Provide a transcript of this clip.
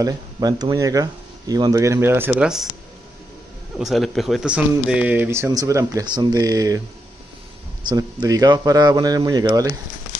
¿Vale? Va en tu muñeca y cuando quieres mirar hacia atrás, usa el espejo. Estos son de visión súper amplia, son dedicados para poner en muñeca, ¿vale?